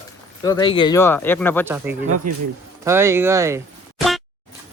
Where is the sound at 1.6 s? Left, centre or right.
Centre.